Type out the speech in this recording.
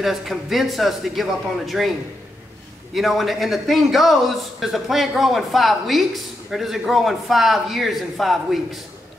Us convince us to give up on a dream. You know, and the thing goes, does the plant grow in 5 weeks or does it grow in 5 years and 5 weeks?